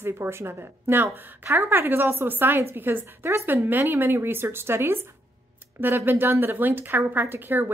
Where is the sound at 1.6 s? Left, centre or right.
Right.